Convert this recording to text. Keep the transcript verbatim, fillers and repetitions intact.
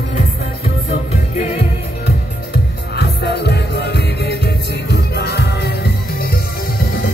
Resta chiuso perché hasta luego, arrivederci, goodbye.